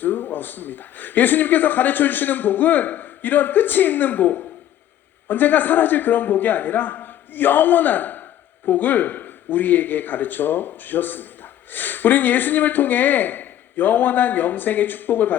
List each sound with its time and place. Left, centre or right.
0.0 s a man's voice: left